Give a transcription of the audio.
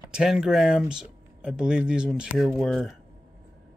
10 grams. I believe these ones here were